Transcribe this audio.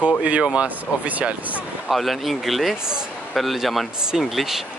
Idiomas oficiales. Hablan inglés, pero le llaman Singlish.